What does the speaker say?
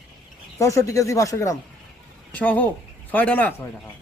64 KG 500 গ্রাম সহ 6 ডানা। 6 টাকা।